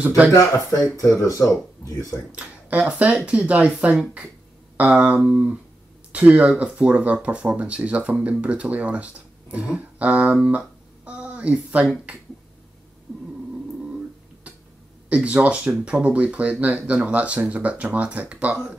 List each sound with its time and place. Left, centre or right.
0.3 s speech: left
2.7 s speech: centre
11.1 s a sound: centre
13.1 s cat: centre
15.0 s speech: centre